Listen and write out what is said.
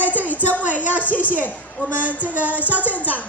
在这里，政委要谢谢我们这个萧镇长。